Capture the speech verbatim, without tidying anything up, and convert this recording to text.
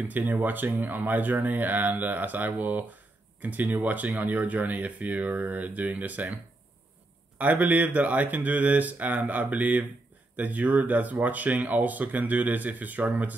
Continue watching on my journey, and uh, as I will continue watching on your journey if you're doing the same. I believe that I can do this, and I believe that you that's watching also can do this if you're struggling with the